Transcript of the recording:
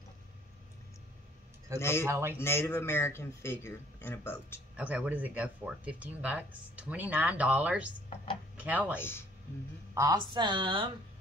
Kokopelli. Native American figure in a boat. Okay, what does it go for? 15 bucks? $29? Kelly. Mm-hmm. Awesome.